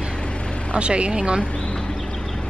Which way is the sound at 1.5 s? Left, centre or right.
Left.